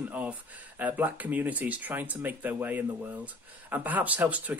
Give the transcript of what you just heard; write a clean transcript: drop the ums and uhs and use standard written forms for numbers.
Of black communities trying to make their way in the world, and perhaps helps to